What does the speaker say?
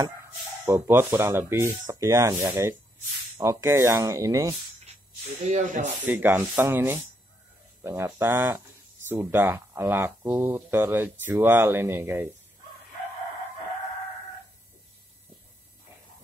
Bobot kurang lebih sekian ya guys. Oke, yang ini si ganteng ini ternyata sudah laku terjual ini guys.